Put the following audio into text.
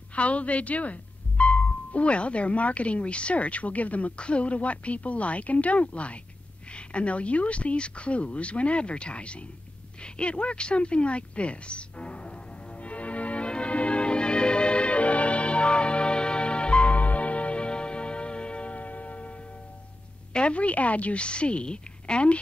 How will they do it? Well, their marketing research will give them a clue to what people like and don't like. And they'll use these clues when advertising. It works something like this. Every ad you see and